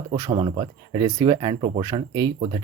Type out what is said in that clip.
O সমানুপাত, ratio and proportion, এই অধ্যায়টা।